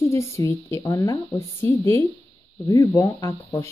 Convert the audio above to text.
De suite. Et on a aussi des rubans accrochés.